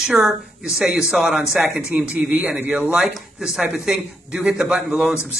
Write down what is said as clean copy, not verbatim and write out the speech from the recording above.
Sure you say you saw it on Sack and Team TV, and if you like this type of thing, do hit the button below and subscribe.